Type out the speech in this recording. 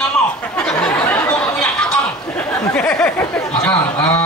Mau. Gua punya akang. Akang.